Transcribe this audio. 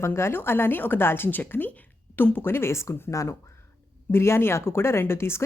లవంగాలు అలానే ఒక దాల్చిన చెక్కని తుంపుకొని వేసుకుంటున్నాను. బిర్యానీ ఆకు కూడా 2 తీసుకుని.